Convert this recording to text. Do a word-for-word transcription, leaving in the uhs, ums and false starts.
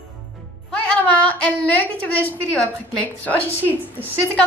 Hoi allemaal en leuk dat je op deze video hebt geklikt. Zoals je ziet zit ik aan